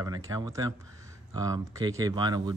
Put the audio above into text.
Have an account with them. KKVinyl would